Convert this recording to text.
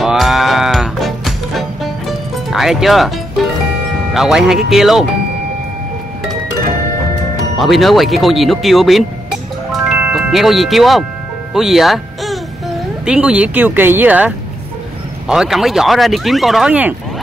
Wow. Đại ra chưa? Rồi quay hai cái kia luôn. Ở bên ơi, quay kia con gì nó kêu ở bên? Nghe con gì kêu không? Con gì hả? Tiếng con gì kêu kỳ chứ hả? Rồi cầm cái giỏ ra đi kiếm con đó nha.